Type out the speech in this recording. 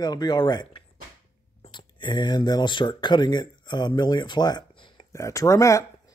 That'll be all right. And then I'll start cutting it, milling it flat. That's where I'm at.